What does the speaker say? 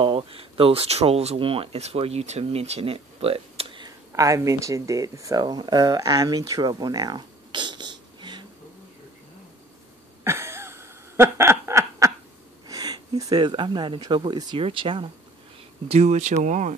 All those trolls want is for you to mention it, but I mentioned it, so I'm in trouble now. He says, I'm not in trouble. It's your channel. Do what you want.